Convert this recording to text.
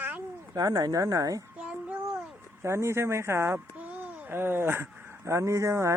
ร้านไหนร้านไหน ร้านนี้ใช่ไหมครับ เออ ร้านนี้ใช่ไหม